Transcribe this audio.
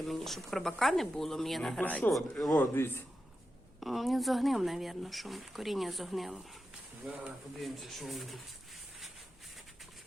Мені, щоб хробака не було, мені на Ну то що, о, дивіться. Він зогнив, напевно, що коріння зогнило. Зараз подивимося, що воно тут.